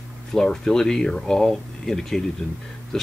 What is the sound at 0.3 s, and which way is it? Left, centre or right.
Speech, centre.